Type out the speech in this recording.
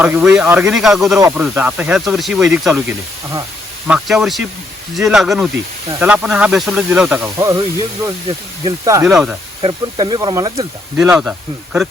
Organic अगोदर वापरत होता, आता ह्याच वर्षी वैदिक चालू केले. मागच्या वर्षी जे लागण होती त्याला आपण हा बेसोल दिला होता का हो? हो, हे डोस दिलता. दिला होता. तर पण कमी प्रमाणात दिलता. दिला होता. खरं.